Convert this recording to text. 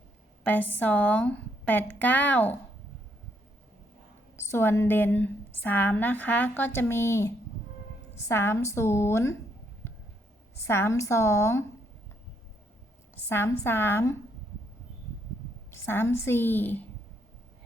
82 89 ส่วนเด่น 3 นะคะ ก็จะมี 30 32 33 34